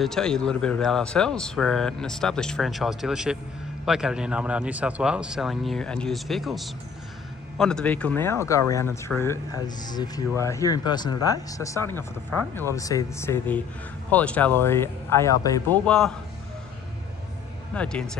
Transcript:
To tell you a little bit about ourselves, we're an established franchise dealership located in Armidale, New South Wales, selling new and used vehicles. Onto the vehicle now, I'll go around and through as if you are here in person today. So starting off at the front, you'll obviously see the polished alloy ARB bull bar, no dents.